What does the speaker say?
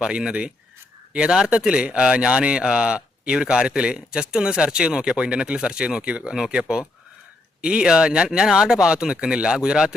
പറയുന്നത്. യഥാർത്ഥത്തിൽ ഞാൻ ഈ ഒരു കാര്യത്തിൽ ജസ്റ്റ് ഒന്ന് സെർച്ച് ചെയ്ത് നോക്കിയപ്പോൾ, ഇന്റർനെറ്റിൽ സെർച്ച് ചെയ്ത് നോക്കിയപ്പോൾ ഈ ഞാൻ ആരുടെ ഭാഗത്ത് നിൽക്കുന്നില്ല. ഗുജറാത്ത്.